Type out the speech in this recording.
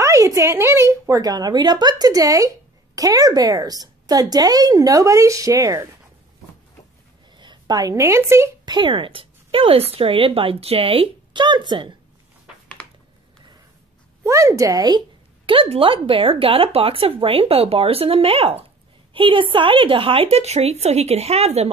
Hi, it's Aunt Nanny. We're gonna read a book today. Care Bears, The Day Nobody Shared by Nancy Parent, illustrated by Jay Johnson. One day, Good Luck Bear got a box of rainbow bars in the mail. He decided to hide the treats so he could have them